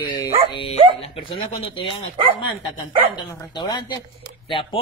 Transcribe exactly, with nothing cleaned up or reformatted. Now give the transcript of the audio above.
Eh, las personas cuando te vean aquí en Manta cantando en los restaurantes, te apoyan.